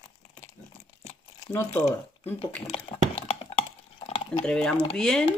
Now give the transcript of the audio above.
No toda, un poquito. Entreveramos bien.